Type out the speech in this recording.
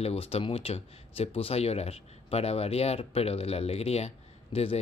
Le gustó mucho, se puso a llorar, para variar, pero de la alegría. Desde